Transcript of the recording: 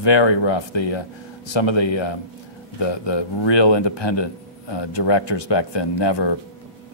Very rough. Some of the real independent directors back then never.